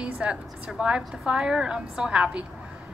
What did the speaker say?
That survived the fire. I'm so happy.